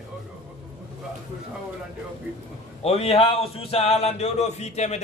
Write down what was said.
O wi haa o suusa haalande o ɗo fii 100.